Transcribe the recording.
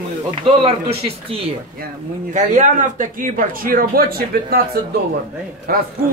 От доллар до 6. Кальянов такие большие рабочие 15 долларов. Раскур.